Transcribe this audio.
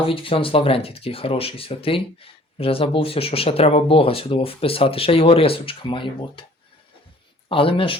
Навіть ксьондз Лаврентій такий хороший святий, вже забувся, що ще треба Бога сюди вписати, ще його рисочка має бути. Але ми